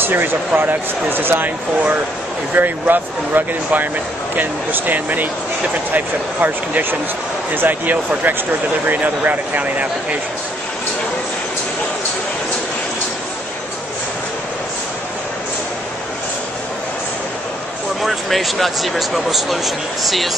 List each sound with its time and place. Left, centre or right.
0.0 s speech: right
2.5 s speech: right
18.0 s speech: centre